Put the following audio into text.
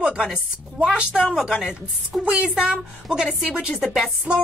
We're gonna squash them. We're gonna squeeze them. We're gonna see which is the best slow